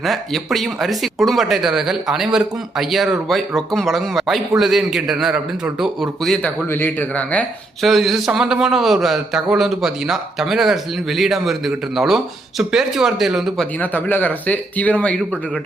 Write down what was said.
எப்படியும் அரிசி குடும்ப அட்டைதாரர்கள் அனைவருக்கும் 5000 ரூபாய் ரொக்கம் வழங்கும் வாய்ப்புள்ளது என்கின்றனர் அப்படின்னு சொல்லிட்டு ஒரு புதிய தகவல் வெளியிட்டிருக்கிறாங்க. ஸோ இது சம்பந்தமான ஒரு தகவல் வந்து பார்த்தீங்கன்னா தமிழக அரசில் வெளியிடாமல் இருந்துகிட்டு இருந்தாலும், ஸோ பேச்சுவார்த்தையில் வந்து பார்த்தீங்கன்னா தமிழக அரசு தீவிரமாக ஈடுபட்டு.